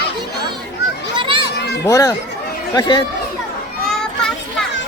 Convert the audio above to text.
Bore कसे आहेत?